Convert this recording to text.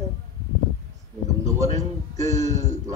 សំណួរហ្នឹងគឺ